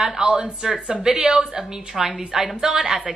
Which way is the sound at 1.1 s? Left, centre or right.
Right.